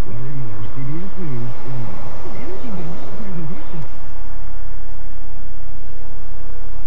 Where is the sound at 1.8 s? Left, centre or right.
Right.